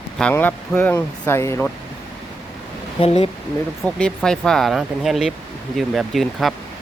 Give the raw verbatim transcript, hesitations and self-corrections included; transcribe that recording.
ถังรับเพลิงใส่รถ hand lift หรือโฟล์คลิฟต์ไฟฟ้านะเป็น hand lift ยืนแบบยืนขับ